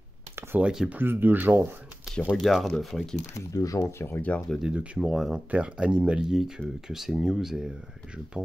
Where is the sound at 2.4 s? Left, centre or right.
Centre.